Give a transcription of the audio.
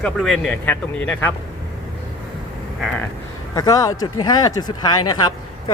ก็บริเวณเหนือแคทตรงนี้นะครับ แล้วก็จุดที่ 5 จุดสุดท้ายนะครับ